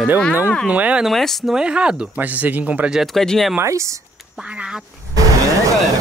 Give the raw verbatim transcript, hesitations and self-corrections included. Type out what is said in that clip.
Entendeu? Não, não é, não é, não é errado. Mas se você vir comprar direto com o Edinho é mais barato. É, galera.